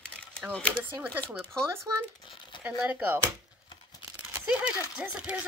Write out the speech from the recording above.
And we'll do the same with this one. We'll pull this one and let it go. See how it just disappears?